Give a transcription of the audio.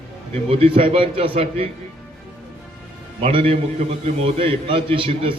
आणि मोदी साहेबांच्यासाठी माननीय मुख्यमंत्री महोदय एकनाथजी शिंदे.